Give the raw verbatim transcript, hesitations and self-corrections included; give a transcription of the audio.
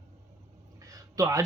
તો આજે.